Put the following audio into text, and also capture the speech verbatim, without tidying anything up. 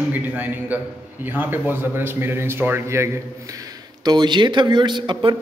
की डिज़ाइनिंग का। यहाँ पे बहुत ज़बरदस्त मिरर इंस्टॉल किया गया। तो ये था व्यूअर्स अपर।